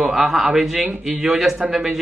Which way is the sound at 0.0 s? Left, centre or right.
Centre.